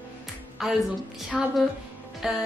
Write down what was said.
Also, ich habe